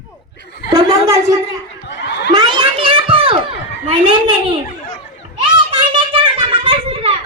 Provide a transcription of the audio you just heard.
તો મંગલસૂત્ર. માયાની આપો. માય નહીં. એ કાંઈ ચાહતા મંગલસૂત્ર.